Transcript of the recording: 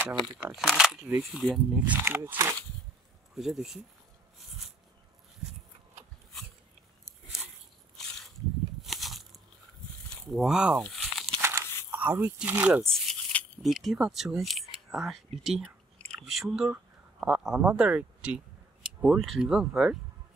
এটা আমাদের কালেকশন বক্সটা রেখে দিই। আর নেক্সট রয়েছে, খুঁজে দেখি। ওয়াও, আরও একটি রিগালস দেখতেই পাচ্ছ গাইস। আর এটি খুবই সুন্দর আনাদার একটি ওল্ড রিভলভার।